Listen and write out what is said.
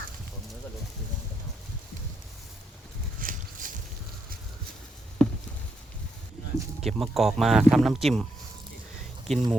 เก็บมะกอกมาทำน้ำจิ้ม กินหมู